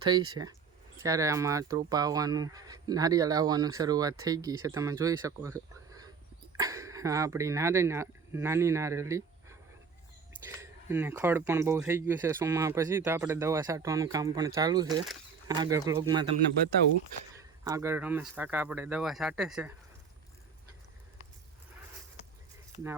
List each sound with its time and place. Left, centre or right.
1.0 s speech: centre
10.6 s speech: centre
17.6 s speech: centre